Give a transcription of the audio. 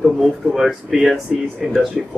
To move towards PLCs, Industry